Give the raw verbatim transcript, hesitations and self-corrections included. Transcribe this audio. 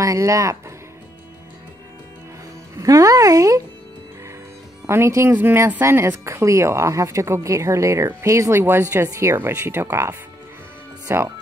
My lap. Hi. Only thing's missing is Cleo. I'll have to go get her later. Paisley was just here, but she took off. So.